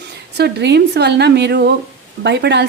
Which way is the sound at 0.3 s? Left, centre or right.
Right.